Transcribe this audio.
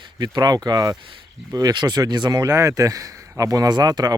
Відправка, якщо сьогодні замовляєте, або на завтра,